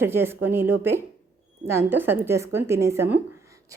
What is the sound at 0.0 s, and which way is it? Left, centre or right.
Speech, centre.